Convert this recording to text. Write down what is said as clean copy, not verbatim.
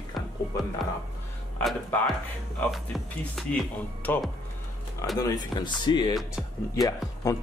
You can open that up. At the back of the PC on top, I don't know if you can see it. Yeah, on